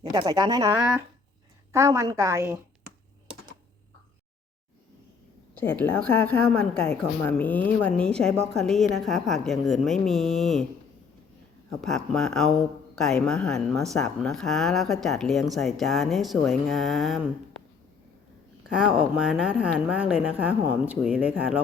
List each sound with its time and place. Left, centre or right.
0.0 s speech: centre
5.5 s a woman's voice: centre
11.8 s a woman's voice: centre
18.7 s a woman's voice: centre